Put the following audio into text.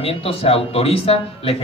Se autoriza la